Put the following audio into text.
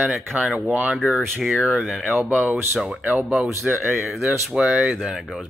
it kind of wanders here, and then elbows. So elbows this way, then it goes